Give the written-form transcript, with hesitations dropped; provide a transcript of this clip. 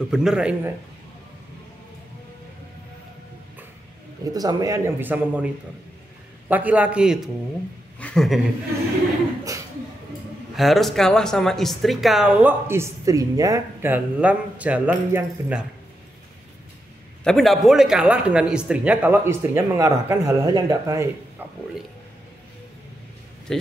Bener ini. Itu sampean yang bisa memonitor. Laki-laki itu harus kalah sama istri kalau istrinya dalam jalan yang benar. Tapi tidak boleh kalah dengan istrinya kalau istrinya mengarahkan hal-hal yang tidak baik. Tidak boleh. Jadi